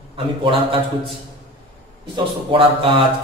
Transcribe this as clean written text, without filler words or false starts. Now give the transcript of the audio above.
আমি পড়ার কাজ করছি, এই সমস্ত পড়ার কাজ।